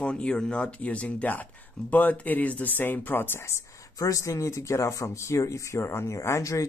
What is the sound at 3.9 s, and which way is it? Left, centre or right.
Speech, left.